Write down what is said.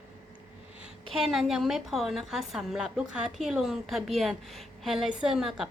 แค่นั้นยังไม่พอนะคะสำหรับลูกค้าที่ลงทะเบียน h a n l i z e r มากับ